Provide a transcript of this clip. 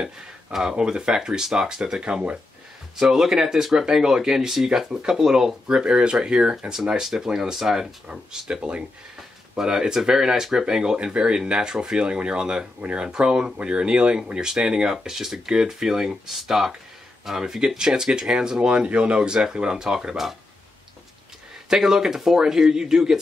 Over the factory stocks that they come with. So looking at this grip angle again, you see you got a couple little grip areas right here and some nice stippling on the side, or stippling. But it's a very nice grip angle and very natural feeling when you're on prone, when you're kneeling, when you're standing up. It's just a good feeling stock. If you get the chance to get your hands on one, you'll know exactly what I'm talking about. Take a look at the forend here. You do get